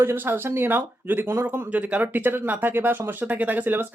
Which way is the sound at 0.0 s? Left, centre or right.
Right.